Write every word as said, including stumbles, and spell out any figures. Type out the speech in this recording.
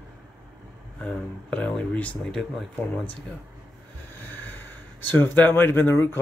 Um, but I only recently did, like four months ago. So if that might have been the root cause.